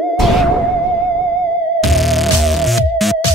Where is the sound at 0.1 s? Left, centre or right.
Centre.